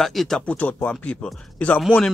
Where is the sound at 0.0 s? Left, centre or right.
Centre.